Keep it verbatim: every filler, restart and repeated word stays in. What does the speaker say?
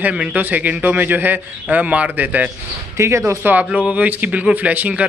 है मिनटों सेकंडों में जो है मार देता है। ठीक है दोस्तों, आप लोगों को इसकी बिल्कुल फ्लैशिंग कर।